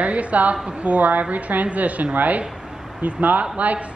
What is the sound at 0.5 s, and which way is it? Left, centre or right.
Speech, right.